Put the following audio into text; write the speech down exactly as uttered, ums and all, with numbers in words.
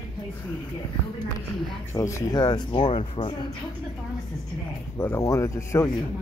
So she has more in front. Talk to the pharmacist today. But I wanted to show you.